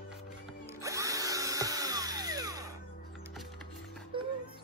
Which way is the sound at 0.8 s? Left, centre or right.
Centre.